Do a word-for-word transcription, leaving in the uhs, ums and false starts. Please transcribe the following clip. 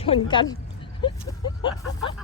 ชนกัน